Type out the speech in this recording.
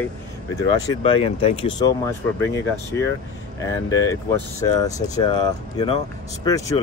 With Rashid Bhai, and thank you so much for bringing us here. And it was such a, you know, spiritual.